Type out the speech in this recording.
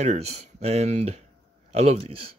And I love these.